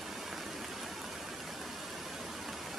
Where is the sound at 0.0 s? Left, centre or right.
Centre.